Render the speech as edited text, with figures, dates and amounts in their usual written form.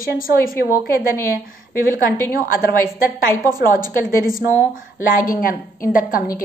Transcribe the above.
So if you okay, then we will continue. Otherwise, that type of logical, there is no lagging in that communication.